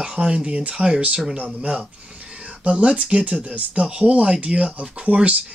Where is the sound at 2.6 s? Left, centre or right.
Right.